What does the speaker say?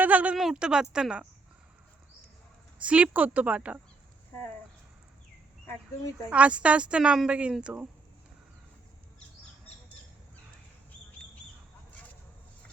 থাকলে তুমি উঠতে পারতে না, স্লিপ করতো পাটা। হ্যাঁ, একদমই তাই। আস্তে আস্তে নামবে কিন্তু।